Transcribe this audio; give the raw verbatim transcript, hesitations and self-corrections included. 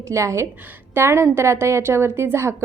घेतल्या आहेत. त्यानंतर आता याच्यावरती झाकण.